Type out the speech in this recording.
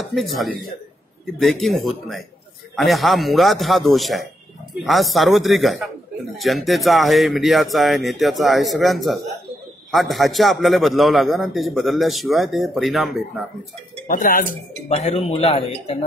बातमीच झालेली आहे, ती ब्रेकिंग होत नाही. आणि हा मुळात हा दोष आहे, हा सार्वत्रिक आहे, जनतेचा आहे, मीडियाचा आहे, नेत्याचा आहे, सगळ्यांचाच आहे. हा ढाचा आपल्याला बदलावा लागेल आणि त्याचे बदलल्याशिवाय ते परिणाम भेटणार नाही. मात्र आज बाहेरून मुलं आले, त्यांना.